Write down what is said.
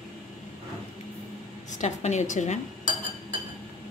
Stuff பண்ணி வச்சிடுறேன்.